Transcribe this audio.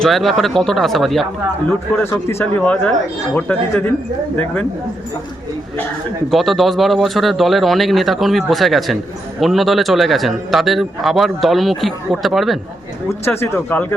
জয়ের ব্যাপারে কতটা আশাবাদী আপনি? লুট করে শক্তিশালী হওয়া যায়, ভোটটা দিতে দিন, দেখবেন। গত 10-12 বছরে দলের অনেক নেতাকর্মী বসে গেছেন, অন্য দলে চলে গেছেন, তাদের আবার দলমুখী করতে পারবেন? উচ্ছ্বাসিত। কালকে।